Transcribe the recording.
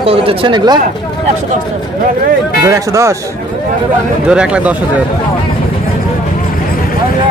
কত চাচ্ছেন এগুলা? 110। জোড়া 110, জোড়া 1,10,000।